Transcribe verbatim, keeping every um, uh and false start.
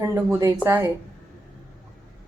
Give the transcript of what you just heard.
थंड होऊ द्यायचं आहे.